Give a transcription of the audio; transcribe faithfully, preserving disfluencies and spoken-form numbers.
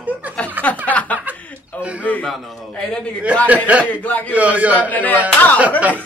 Oh, me. About no hoe. Hey, that nigga Glock, hey, that nigga Glock, he was slapping that ass out.